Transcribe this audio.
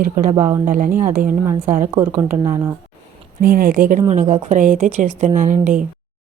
మీరు కూడా బాగుండాలని ఆ దేవుని మనసారా కోరుకుంటున్నాను. నేనైతే ఇక్కడ మునగాకు ఫ్రై అయితే చేస్తున్నానండి.